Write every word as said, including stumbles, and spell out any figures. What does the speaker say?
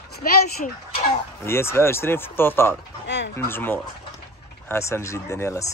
سبعة وعشرين. هي سبعة وعشرين في ال total. آه. في المجموع. حسن جدا، يلا.